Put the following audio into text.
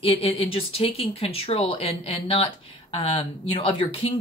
In just taking control and not, you know, of your kingdom.